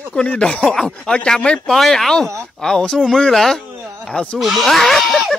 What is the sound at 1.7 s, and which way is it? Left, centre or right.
Speech, centre.